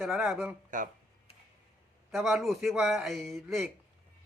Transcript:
จารณาเบิ่ง ครับ แต่ว่ารู้สึกว่าไอ้เลข